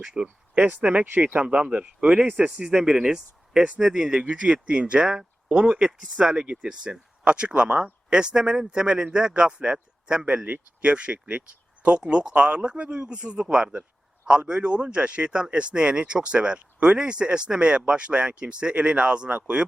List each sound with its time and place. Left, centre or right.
0.0 s speech: centre
0.5 s speech: right